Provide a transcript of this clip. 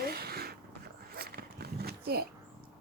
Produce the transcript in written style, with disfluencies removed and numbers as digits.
เจ็ด